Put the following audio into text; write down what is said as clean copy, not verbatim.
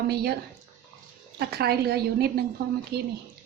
มีเยอะ ตะไคร้เหลืออยู่นิดนึงเพราะเมื่อกี้นี่